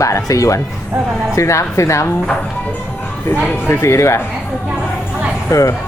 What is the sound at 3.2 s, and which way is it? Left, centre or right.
Speech, left.